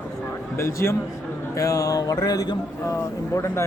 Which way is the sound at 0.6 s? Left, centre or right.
Left.